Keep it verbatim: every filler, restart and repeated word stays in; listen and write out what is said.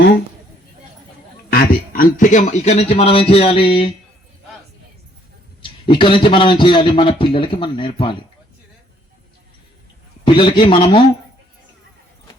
అది అందుకే ఇక్కడ నుంచి మనం ఏం చేయాలి? ఇక్కడ నుంచి మనం ఏం చేయాలి? మన పిల్లలకి మనం నేర్పాలి. పిల్లలకి మనము.